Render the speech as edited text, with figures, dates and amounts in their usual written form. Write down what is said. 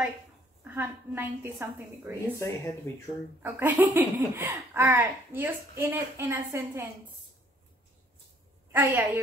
Like 90 something degrees. You didn't say it had to be true. Okay. All right. Use in it in a sentence. Oh yeah, you.